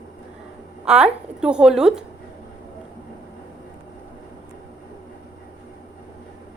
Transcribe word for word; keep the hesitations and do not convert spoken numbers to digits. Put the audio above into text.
আর একটু হলুদ।